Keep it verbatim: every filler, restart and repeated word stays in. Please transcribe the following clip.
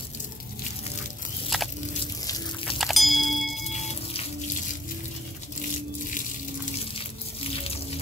(no speech)